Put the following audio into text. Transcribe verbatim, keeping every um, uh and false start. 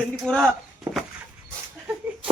पोरा.